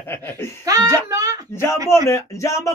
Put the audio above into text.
Kano. Njamba one, njamba.